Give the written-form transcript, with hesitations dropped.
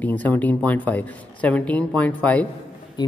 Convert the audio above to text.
17.5, 17.5.